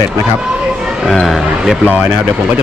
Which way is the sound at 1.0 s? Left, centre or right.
Centre.